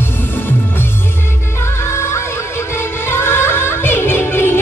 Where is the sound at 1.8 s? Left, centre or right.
Left.